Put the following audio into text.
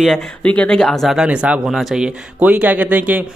है। तो ये कहते हैं कि आज़ादा निसाब होना चाहिए। कोई क्या कहते हैं कि